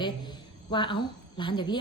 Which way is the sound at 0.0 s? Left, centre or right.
Centre.